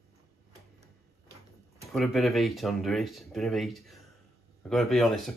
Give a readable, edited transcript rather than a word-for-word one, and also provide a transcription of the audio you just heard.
Put a bit of heat under it, a bit of heat. I've got to be honest, I